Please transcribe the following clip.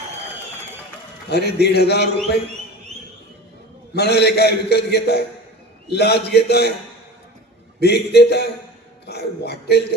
अरे, 1,500 रुपये म्हणाले, काय विकत घेताय, लाच घेताय, भीक देताय, काय वाटेल ते.